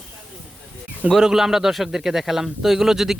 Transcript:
গরুগুলো আমরা দর্শকদেরকে দেখালাম। তো এগুলো যদি